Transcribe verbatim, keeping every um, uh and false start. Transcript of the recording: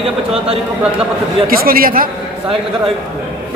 पे चौदह तारीख को प्रार्थना पत्र दिया था। किसको दिया था? सहायक नगर आयुक्त को।